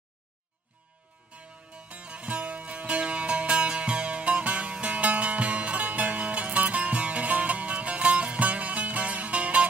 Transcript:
(no speech)